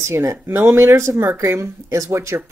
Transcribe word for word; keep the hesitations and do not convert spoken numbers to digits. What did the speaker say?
Unit. Millimeters of mercury is what your